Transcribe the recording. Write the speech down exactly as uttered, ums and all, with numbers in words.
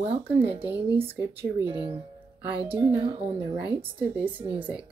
Welcome to Daily Scripture Reading. I do not own the rights to this music.